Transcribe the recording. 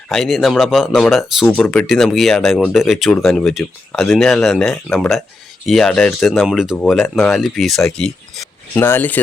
അതിന് നമ്മളപ്പോൾ നമ്മുടെ സൂപ്പർ പെട്ടി നമുക്ക് ഈ അടയും കൊണ്ട് വെച്ച് കൊടുക്കാനും പറ്റും. അതിനാൽ തന്നെ നമ്മുടെ ഈ അട എടുത്ത് നമ്മളിതുപോലെ 4 പീസാക്കി 4.